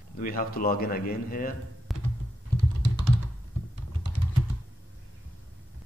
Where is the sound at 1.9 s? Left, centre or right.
Centre.